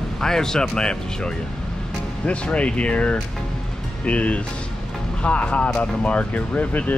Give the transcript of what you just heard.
I have something I have to show you. This right here is hot, hot on the market, riveted.